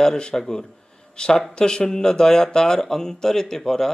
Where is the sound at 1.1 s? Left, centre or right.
Left.